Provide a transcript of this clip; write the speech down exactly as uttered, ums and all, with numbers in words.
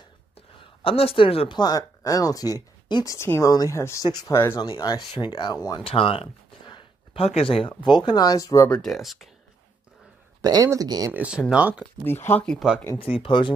Unless there is a penalty, each team only has six players on the ice rink at one time. The puck is a vulcanized rubber disc. The aim of the game is to knock the hockey puck into the opposing